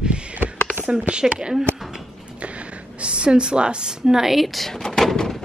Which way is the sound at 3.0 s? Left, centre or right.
Right.